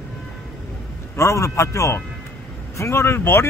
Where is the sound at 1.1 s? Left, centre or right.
Left.